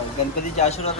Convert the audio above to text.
गणपतीचे आशीर्वाद.